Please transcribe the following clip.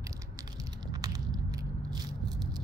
(no speech)